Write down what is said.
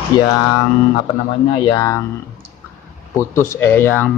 Yang apa namanya, yang putus, yang